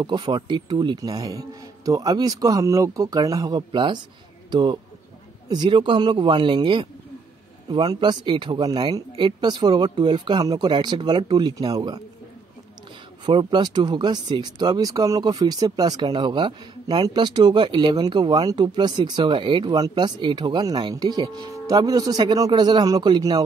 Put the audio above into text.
को 42 लिखना है। तो अभी इसको हम लोग को करना होगा प्लस, तो 0 को हम लोग 1 लेंगे, 1 प्लस 8 होगा 9, 8 प्लस 4 होगा 12 का हम लोग को राइट साइड वाला 2 लिखना होगा, 4 प्लस 2 होगा 6। तो अब इसको हम लोग को फिर से प्लस करना होगा, 9 प्लस 2 होगा 11 को 1, 2 प्लस 6 होगा 8, 1 प्लस 8 होगा 9, ठीक है। तो अभी दोस्तों सेकंड राउंड का रिजल्ट हम लोग को लिखना होगा।